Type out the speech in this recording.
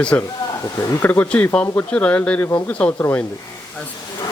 చేశారు. ఓకే, ఇక్కడికి వచ్చి ఈ ఫామ్కి వచ్చి రాయల్ డైరీ ఫామ్కి సంవత్సరం అయింది.